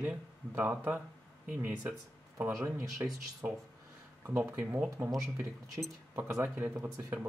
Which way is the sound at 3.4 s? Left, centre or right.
Centre.